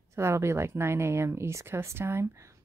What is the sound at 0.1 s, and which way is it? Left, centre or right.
A woman's voice, right.